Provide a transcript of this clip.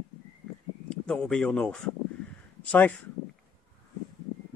That will be your north. Safe.